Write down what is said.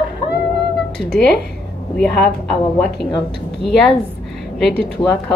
Today we have our working out gears ready to work.